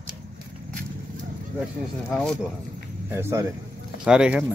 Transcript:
Vaccination हाँ वो तो है सारे। सारे हैं ना।